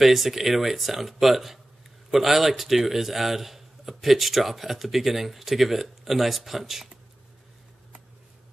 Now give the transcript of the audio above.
basic 808 sound, but what I like to do is add a pitch drop at the beginning to give it a nice punch.